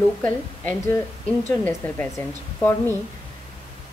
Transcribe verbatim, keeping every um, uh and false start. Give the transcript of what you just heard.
Local and uh, international pageant. For me.